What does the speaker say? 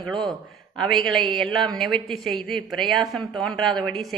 அவைகளை எல்லாம் நிவர்த்தி செய்து பிரயாசம் தோன்றாதபடி.